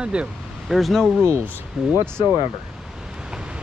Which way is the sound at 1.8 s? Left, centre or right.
Centre.